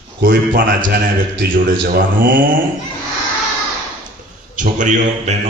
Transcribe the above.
કોઈ પણ અજાણ્યા વ્યક્તિ જોડે જવાનું. છોકરીઓ, બહેનો.